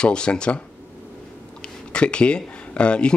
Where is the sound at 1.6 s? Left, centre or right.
Centre.